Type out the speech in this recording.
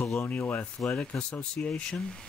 Colonial Athletic Association.